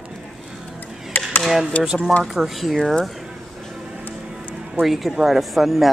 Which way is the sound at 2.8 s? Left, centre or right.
Centre.